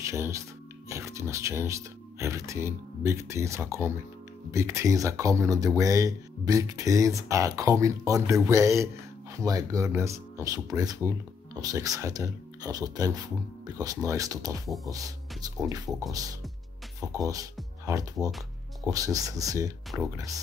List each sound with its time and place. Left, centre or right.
0.0 s speech: centre
17.2 s speech: centre
18.2 s speech: centre
18.9 s speech: centre